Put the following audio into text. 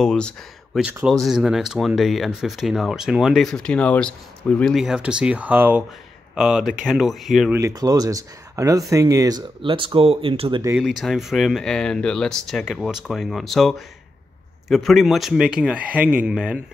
Which closes in the next 1 day and 15 hours. In 1 day, 15 hours, we really have to see how the candle here really closes. Another thing is, let's go into the daily time frame and let's check at what's going on. So you're pretty much making a hanging man.